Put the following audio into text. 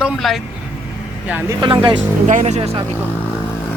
Dome light. Yan, dito lang guys, yung gaya na sinasabi ko.